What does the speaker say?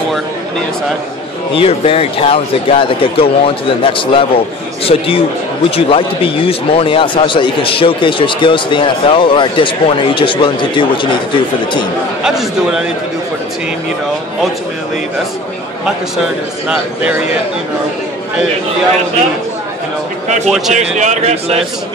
More on the inside. You're a very talented guy that could go on to the next level. So would you like to be used more on the outside so that you can showcase your skills to the NFL, or at this point are you just willing to do what you need to do for the team? I just do what I need to do for the team, you know. Ultimately, that's my concern is not there yet, you know. Yeah, I will be, you know, fortunate and be blessed.